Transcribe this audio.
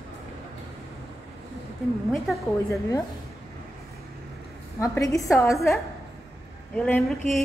Aqui tem muita coisa, viu? Uma preguiçosa. Eu lembro que